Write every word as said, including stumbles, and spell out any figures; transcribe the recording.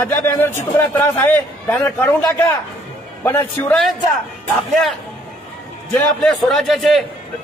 माझ्या बॅनरची तुम्हाला त्रास आहे, बॅनर काढून टाका, पण शिवरायांचा, आपल्या जे आपले स्वराज्याचे.